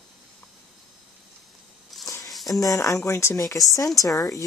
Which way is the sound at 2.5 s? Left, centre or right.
Left.